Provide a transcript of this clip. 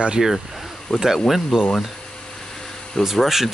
Out here with that wind blowing, it was rushing.